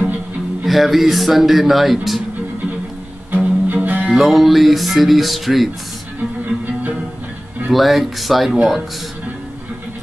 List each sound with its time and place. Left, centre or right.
0.7 s a man's voice: centre
3.3 s music: right
4.1 s a man's voice: centre
6.4 s music: right
7.7 s a man's voice: centre